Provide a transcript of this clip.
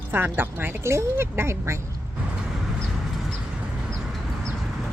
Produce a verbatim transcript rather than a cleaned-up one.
ฟาร์มดอกไม้เล็กๆได้ไหม